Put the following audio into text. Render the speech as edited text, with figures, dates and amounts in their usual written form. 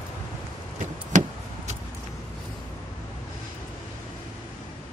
(no speech)